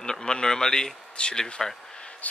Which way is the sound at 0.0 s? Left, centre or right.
Centre.